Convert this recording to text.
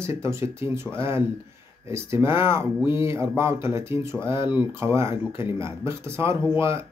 66 سؤال استماع و34 سؤال قواعد وكلمات. باختصار هو.